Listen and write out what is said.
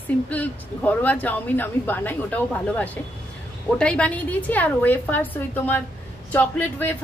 Simple ঘরোয়া chowmein আমি বানাই, ওটাও ভালোবাসে, ওটাই বানিয়ে দিয়েছি। আর ওয়েফার্স, ওই তোমার চকলেট।